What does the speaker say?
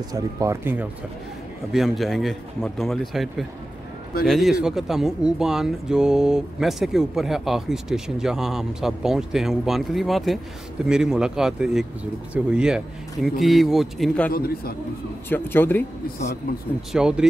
सारी पार्किंग है उधर। अभी हम जाएंगे मर्दों वाली साइड पे। जी इस वक्त हम ऊबान जो मैसे के ऊपर है आखिरी स्टेशन जहां हम सब पहुंचते हैं, ऊबान के बात है। तो मेरी मुलाकात एक बुज़ुर्ग से हुई है, इनकी वो इनका चौधरी। चौधरी।